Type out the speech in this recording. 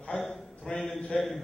High trained technical.